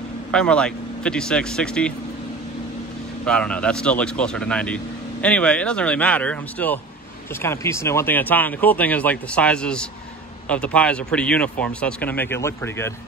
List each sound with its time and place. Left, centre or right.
0.3 s speech: centre
3.3 s speech: centre